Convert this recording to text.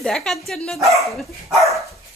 দেখার জন্য দেখো।